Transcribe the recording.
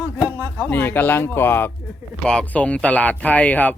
นี่กำลังกรอกส่งตลาดไทครับ